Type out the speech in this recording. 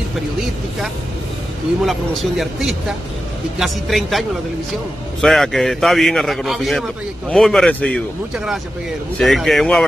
Periodística, tuvimos la promoción de artistas y casi 30 años en la televisión. O sea que está bien el reconocimiento, muy merecido. Muchas gracias, Peguero. Sí, que un abrazo.